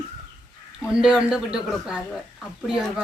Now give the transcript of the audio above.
ஒன்று ஒன்று விட்டு கொடுக்காது. அப்படி ஒரு.